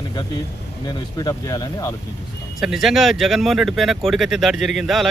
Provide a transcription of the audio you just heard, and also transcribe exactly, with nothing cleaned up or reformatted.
గతి నేను స్పీడప్ చేయాలని ఆలోచన చేస్తాను. సార్, నిజంగా జగన్మోహన్ రెడ్డి పైన కోడికత్తి దాడి జరిగిందా?